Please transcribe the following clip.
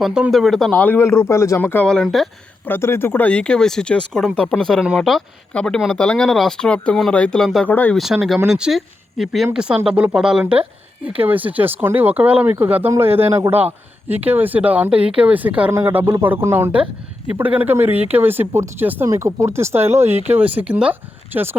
19వ విడత 4000 రూపాయలు జమ కావాలంటే ప్రతి రైతు కూడా ఈకేవైసీ చేసుకోవడం తప్పనిసరి అనమాట. కాబట్టి మన తెలంగాణ రాష్ట్ర వ్యాప్తంగా ఉన్న రైతులంతా కూడా ఈ విషయాన్ని గమనించి ఈ పిఎం కిసాన్ డబ్బులు పడాలంటే ఈకేవైసీ చేసుకోండి. ఒకవేళ మీకు గతంలో ఏదైనా కూడా ఈకేవైసీ అంటే ఈకేవైసీ కారణంగా డబ్బులు పడకుండా ఉంటే ఇప్పుడు కనుక మీరు ఈకేవైసీ పూర్తి చేస్తే మీకు పూర్తి స్థాయిలో ఈకేవైసీ కింద చేసుకుని.